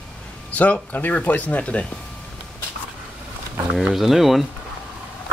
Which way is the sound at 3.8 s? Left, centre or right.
Centre.